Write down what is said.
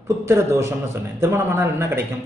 புத்திர தோஷம்னு சொன்னேன். திருமணமானால் என்ன கிடைக்கும்?